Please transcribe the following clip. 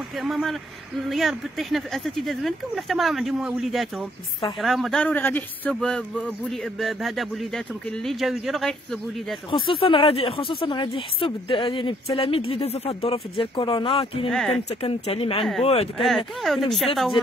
ماما يا ربي طيحنا في أساتذة زوين، كنقول حتى ما راهم عندهم وليداتهم. بصح. راهم ضروري غادي يحسوا بهذا بوليداتهم، كاين اللي جاو يديروا غيحسوا بوليداتهم. خصوصا غادي يحسوا يعني بالتلاميذ اللي دازوا في هاد الظروف ديال كورونا، كاين كان التعليم عن بعد، كان داكشي. بزاف.